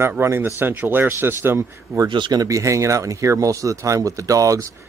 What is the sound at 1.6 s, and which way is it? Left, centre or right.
Speech, right.